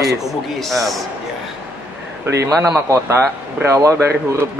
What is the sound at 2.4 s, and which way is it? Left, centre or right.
Speech, right.